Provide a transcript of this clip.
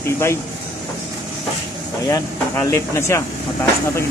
Tibay. So ayan, naka-left na siya. Mataas na to.